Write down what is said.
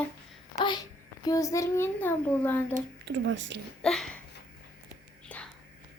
Ay, gözlerim yeniden bulandı. Dur ben sileyim.